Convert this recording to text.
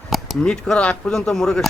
Meet করার আগ পর্যন্ত মোরগের।